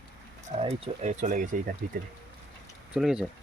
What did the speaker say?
এই চলে গেছে এইটার ভিতরে। চলে গেছে।